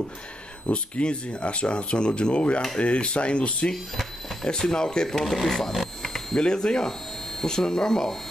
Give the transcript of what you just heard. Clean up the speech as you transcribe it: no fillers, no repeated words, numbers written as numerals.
Os 15, acionou de novo, e saindo os 5, é sinal que é pronta a pifada. Beleza aí, ó? Funcionando normal.